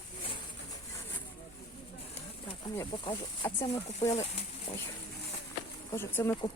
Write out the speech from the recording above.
Так, а ну я покажу. А це ми купили. Ой, покажу, це ми купили.